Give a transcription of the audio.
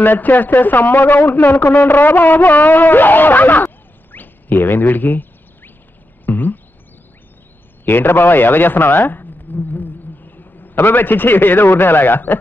నచ్చేస్తే సమ్మగా ఉంటుంది అనుకున్నాను రా బాబా. ఏమైంది వీడికి? ఏంట్రా బాబా యోగా చేస్తున్నావా? అబ్బాయి చిచ్చి, ఏదో ఊరినే అలాగా.